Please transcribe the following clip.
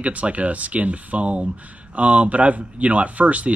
It's like a skinned foam. But I've, you know, at first these